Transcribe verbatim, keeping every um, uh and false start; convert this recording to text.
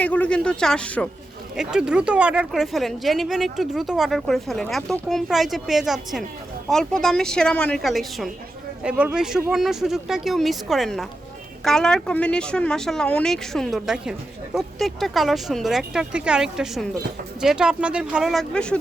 এগুলো কিন্তু চারশো। একটু দ্রুত অর্ডার করে ফেলেন, যে নেবেন একটু দ্রুত অর্ডার করে ফেলেন, এত কম প্রাইসে পেয়ে যাচ্ছেন অল্প দামে সেরা মানের কালেকশন। তাই বলবো এই সুবর্ণ সুযোগটা কেউ মিস করেন না। কালার কম্বিনেশন মাসাল্লাহ অনেক সুন্দর, দেখেন প্রত্যেকটা কালার সুন্দর, একটার থেকে আরেকটা সুন্দর। যেটা আপনাদের ভালো লাগবে শুধু।